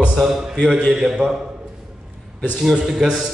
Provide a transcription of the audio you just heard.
Professor P.O.J. Lebba, distinguished guests